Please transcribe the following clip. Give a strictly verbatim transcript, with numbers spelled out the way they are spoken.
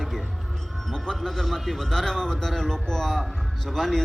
મફતનગરમાંથી વધારેમાં વધારે લોકો આ સભાની.